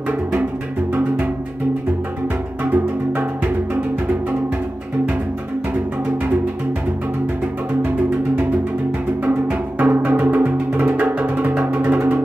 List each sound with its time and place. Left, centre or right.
0.9 s music: right
2.6 s music: right
9.8 s music: right
10.7 s music: right
11.0 s music: right